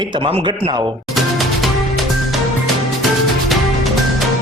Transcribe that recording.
તમામ ઘટનાઓ.